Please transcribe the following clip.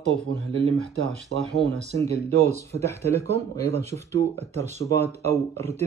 تطوفونها للي محتاج طاحونه single dose فتحت لكم، وأيضا شفتوا الترسبات أو.